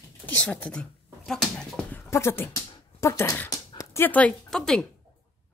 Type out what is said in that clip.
Die zwarte ding. Pak het maar. Pak dat ding. Pak daar. Dat ding.